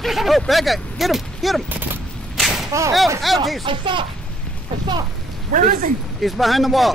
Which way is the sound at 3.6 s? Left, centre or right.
Centre.